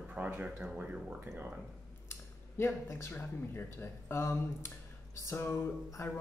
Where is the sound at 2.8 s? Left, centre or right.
Left.